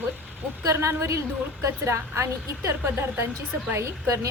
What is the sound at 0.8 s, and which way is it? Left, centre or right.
A woman's voice, right.